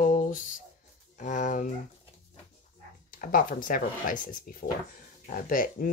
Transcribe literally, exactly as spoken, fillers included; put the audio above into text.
Um, I bought from several places before, uh, but